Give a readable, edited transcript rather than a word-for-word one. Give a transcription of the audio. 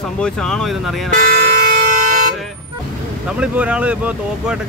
സംഭവിച്ചാണോ ഇതെന്ന് അറിയാനാണ്. പക്ഷേ നമ്മളിപ്പോൾ ഒരാൾ ഇപ്പോൾ തോക്കുമായിട്ടൊക്കെ.